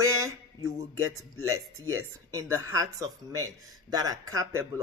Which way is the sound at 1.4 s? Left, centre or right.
Right.